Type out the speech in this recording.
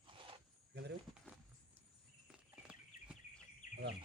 Ganda rin.